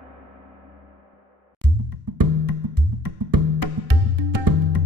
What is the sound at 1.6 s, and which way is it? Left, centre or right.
Music, right.